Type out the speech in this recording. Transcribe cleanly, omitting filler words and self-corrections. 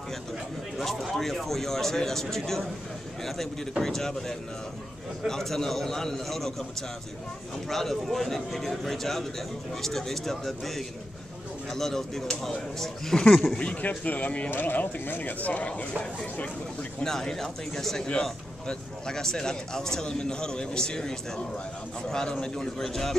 You have to rush for 3 or 4 yards here, that's what you do. And I think we did a great job of that. And I was telling the O-line in the huddle a couple times that I'm proud of them, man. They did a great job of that. They stepped up big, and I love those big old hogs. Well, you kept the. I mean, I don't think Manny got sacked. Pretty clean. Nah, I don't think he got sacked at all. But like I said, I was telling them in the huddle every series that I'm proud of them. They're doing a great job.